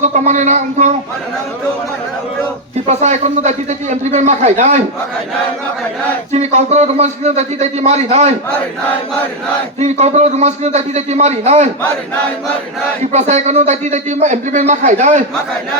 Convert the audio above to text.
Joto manena wngthung. Tiprasa Accord no daiti daiti implement ma khainai. Chini Kokborok Roman script no daiti daiti ma rinai. Chini Kokborok Roman script no daiti daiti ma rinai. Tiprasa Accord no daiti daiti implement ma khainai.